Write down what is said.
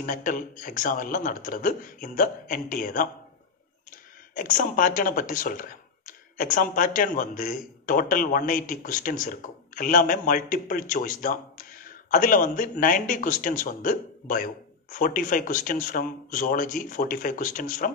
நெட்டல் exam எல்லாம் நடத்துறது இந்த என்டிஏ தான். எக்ஸாம் பேட்டர்னை பற்றி சொல்கிறேன். எக்ஸாம் பேட்டர்ன் வந்து டோட்டல் 180 கொஸ்டின்ஸ் இருக்கும். எல்லாமே மல்டிபிள் சாய்ஸ் தான். அதில் வந்து 90 கொஸ்டின்ஸ் வந்து bio, 45 questions from zoology, 45 questions from